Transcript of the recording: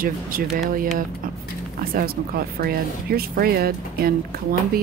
Javelia. I said I was going to call it Fred. Here's Fred in Columbia.